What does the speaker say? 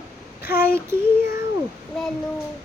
ไข่เจียว เมนู